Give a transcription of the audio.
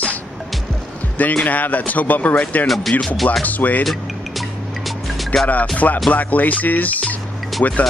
Then you're gonna have that toe bumper right there in a beautiful black suede. Got a flat black laces with